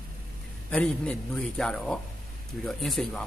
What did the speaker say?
အဲ့ဒီနှစ်နွေကြတော့ဒီတော့အင်းစိန်ရွာ။